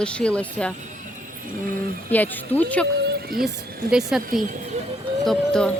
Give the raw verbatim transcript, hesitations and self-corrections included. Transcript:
Лишилося п'ять штучок із десяти. Тобто.